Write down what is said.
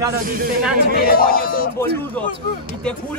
Ya lo dicen antes, el dueño es un boludo. Y te juro.